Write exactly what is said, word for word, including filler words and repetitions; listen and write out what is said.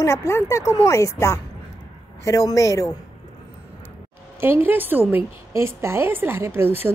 Una planta como esta, romero. En resumen, esta es la reproducción.